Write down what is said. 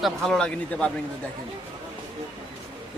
ভালো লাগে নিতে পারবেন কিন্তু দেখেন।